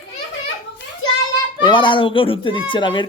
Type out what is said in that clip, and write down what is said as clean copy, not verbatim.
এবার আর ওকেও ঢুকতে দিচ্ছে না, বের।